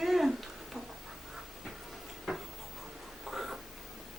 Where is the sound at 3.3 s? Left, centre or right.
Centre.